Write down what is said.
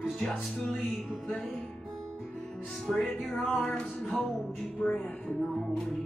Is just a leap of faith. Spread your arms and hold your breath, and all.